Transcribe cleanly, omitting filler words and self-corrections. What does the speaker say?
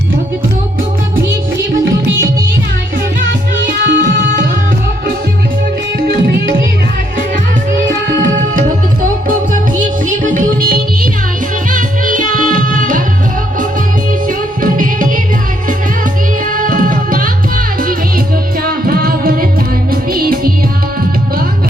भक्तों को कभी शिव तूने निराश ना किया। भक्तों को शिव तूने कभी निराश ना किया। भक्तों को कभी शिव तूने निराश ना किया। भक्तों को कभी शिव तूने निराश ना किया। मांगा जिन्हें जो चाहा वरदान दे दिया। मांगा।